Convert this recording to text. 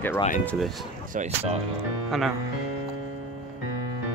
Get right into this. So it started already. I know.